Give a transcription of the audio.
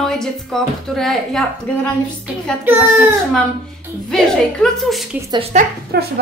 Małe dziecko, które ja generalnie wszystkie kwiatki właśnie trzymam wyżej. Klocuszki chcesz, tak? Proszę.